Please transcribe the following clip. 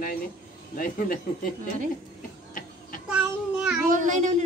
अरे बोल्दैन।